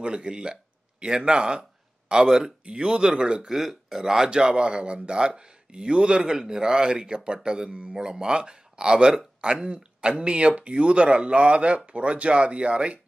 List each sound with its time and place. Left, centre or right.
0.0 s speech: right
3.4 s speech: centre; by 13.0 s right